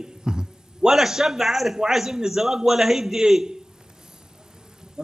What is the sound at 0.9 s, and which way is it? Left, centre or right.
A man's voice, centre.